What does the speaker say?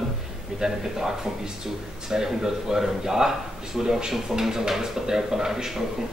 Mit einem Betrag von bis zu 200 Euro im Jahr. Das wurde auch schon von unserem Landesparteiobmann angesprochen.